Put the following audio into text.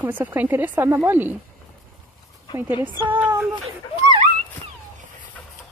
Começou a ficar interessado na bolinha. Ficou interessado.